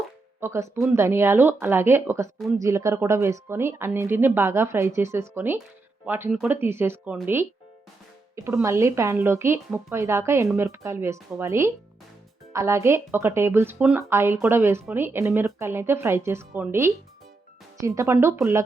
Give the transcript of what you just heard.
ఒక స్పూన్ ధనియాలు, అలాగే ఒక స్పూన్ జీలకర్ర కూడా వేసుకొని అన్నింటిని బాగా ఫ్రై చేసేసుకొని వాటిని కూడా తీసేసుకోండి. ఇప్పుడు మళ్ళీ ప్యాన్లోకి 30 దాకా ఎండుమిరపకాయలు వేసుకోవాలి. అలాగే ఒక table spoon oil కూడా వేసుకొని ఎండుమిరపకాయలను అయితే ఫ్రై చేసుకోండి. చింతపండు పుల్ల.